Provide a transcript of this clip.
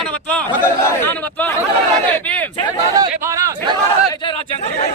మానవత్వం, మానవత్వం. జై భీమ్, జై భారత్, జై జై రాజ్యాంగం.